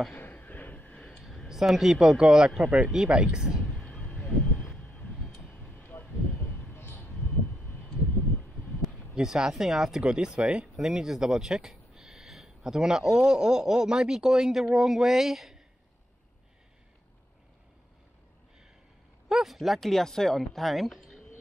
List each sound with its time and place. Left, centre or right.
0.1 s a sound: left
1.5 s speech: centre
3.8 s a sound: left
4.6 s vehicle: left
5.4 s a sound: left
9.1 s speech: centre
10.0 s speech: centre
10.8 s speech: centre
19.2 s speech: centre